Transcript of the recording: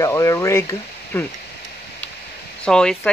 Oil rig. So it's like.